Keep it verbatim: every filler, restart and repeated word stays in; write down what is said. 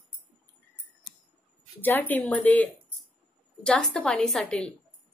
ज्या टीममध्ये जास्त पाणी साठेल.